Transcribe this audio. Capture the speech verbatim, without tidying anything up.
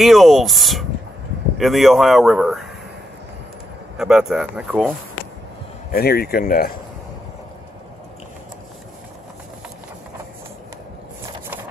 Eels in the Ohio River. How about that? Isn't that cool? And here you can uh,